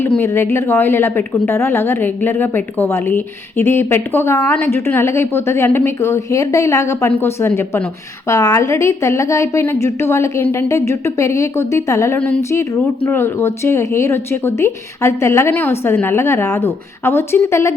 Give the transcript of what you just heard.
మీరు రెగ్యులర్గా ఆయిల్ ఎలా పెట్టుకుంటారో అలాగా రెగ్యులర్గా పెట్టుకోవాలి. ఇది పెట్టుకోగానే జుట్టు నల్లగైపోతుంది అంటే మీకు హెయిర్ డై లాగా పనికొస్తుంది అని చెప్పను. ఆల్రెడీ తెల్లగా అయిపోయిన జుట్టు వాళ్ళకి ఏంటంటే జుట్టు పెరిగే కొద్దీ తలలో నుంచి రూట్ వచ్చే హెయిర్ వచ్చే కొద్దీ అది తెల్లగానే వస్తుంది, నల్లగా రాదు. అవి వచ్చింది తెల్లగా.